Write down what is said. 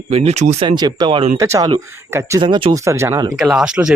వెళ్ళి చూసా అని చెప్పేవాడు ఉంటే చాలు, ఖచ్చితంగా చూస్తారు జనాలు. ఇంకా లాస్ట్లో.